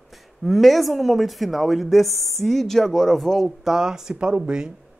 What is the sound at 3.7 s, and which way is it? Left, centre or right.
Speech, centre.